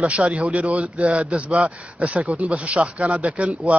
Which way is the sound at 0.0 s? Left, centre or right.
Right.